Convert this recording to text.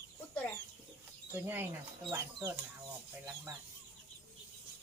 อุตระ ตัวใหญ่นะตัวหวานสดนะเอาออกไปล้างบ้าน